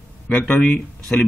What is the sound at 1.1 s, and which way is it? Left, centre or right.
Speech, centre.